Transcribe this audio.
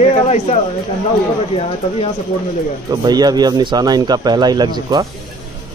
ये वाला हिस्सा कंधा ऊपर रखिए, तभी यहाँ सपोर्ट मिलेगा। तो भैया भी अब निशाना इनका पहला ही लग चुका।